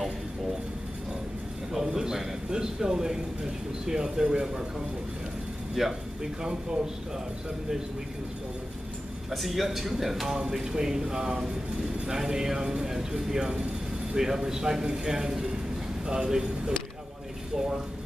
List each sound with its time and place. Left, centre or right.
1.9 s speech: centre
5.8 s speech: centre
6.4 s speech: right
9.3 s speech: centre